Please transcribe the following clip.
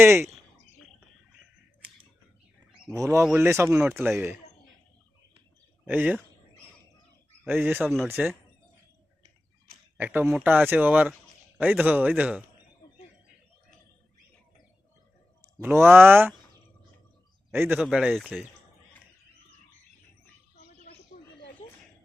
ভুলুয়া বললেই সব নড়তে লাগবে। এই যে, এই যে সব নড়ছে। একটা মোটা আছে ও আবার, এই দেখো, এই দেখো ভুলুয়া, এই দেখো বেড়াইছে।